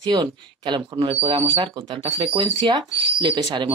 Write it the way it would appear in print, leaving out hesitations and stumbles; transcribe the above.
Que a lo mejor no le podamos dar con tanta frecuencia, le pesaremos.